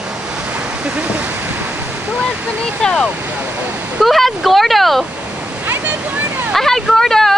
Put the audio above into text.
Who has Bonito? Who has Gordo? I had Gordo. I had Gordo.